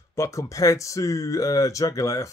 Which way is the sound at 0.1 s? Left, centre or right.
Left.